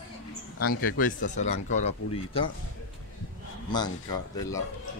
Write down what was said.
Anche questa sarà ancora pulita, manca della